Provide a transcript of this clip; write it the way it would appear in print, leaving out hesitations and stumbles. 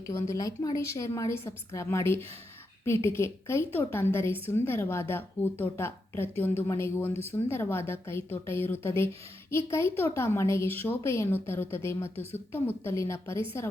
ಒಂದು ಲೈಕ್ ಮಾಡಿ, ಶೇರ್ ಮಾಡಿ, ಸಬ್ಸ್ಕ್ರೈಬ್ ಮಾಡಿ. ಪೀಠಿಕೆ: ಕೈತೋಟ ಅಂದರೆ ಸುಂದರವಾದ ಹೂತೋಟ. ಪ್ರತಿಯೊಂದು ಮನೆಗೂ ಒಂದು ಸುಂದರವಾದ ಕೈತೋಟ ಇರುತ್ತದೆ. ಈ ಕೈತೋಟ ಮನೆಗೆ ಶೋಭೆಯನ್ನು ತರುತ್ತದೆ ಮತ್ತು ಸುತ್ತಮುತ್ತಲಿನ ಪರಿಸರ.